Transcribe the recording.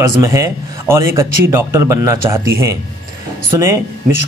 अज़्म है और एक अच्छी डॉक्टर बनना चाहती हैं। सुने।